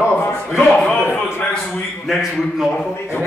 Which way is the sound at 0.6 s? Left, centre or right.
Centre.